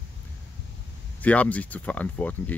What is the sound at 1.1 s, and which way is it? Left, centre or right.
Speech, centre.